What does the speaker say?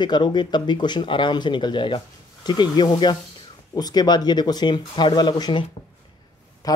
करोगे तब भी क्वेश्चन आराम से निकल जाएगा, ठीक है। ये हो गया। उसके बाद ये देखो सेम थर्ड वाला क्वेश्चन है।